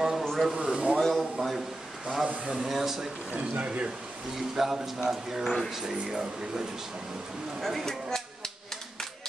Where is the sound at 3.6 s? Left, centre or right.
Right.